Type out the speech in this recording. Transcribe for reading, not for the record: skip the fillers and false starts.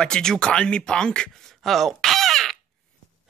What did you call me, punk? Oh.